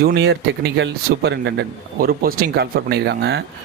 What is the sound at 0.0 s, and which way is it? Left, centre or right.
Speech, right.